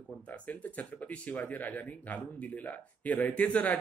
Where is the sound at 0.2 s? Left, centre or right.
Left.